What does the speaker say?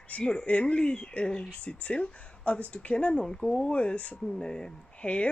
Så må du endelig sige til. Og hvis du kender nogle gode sådan have.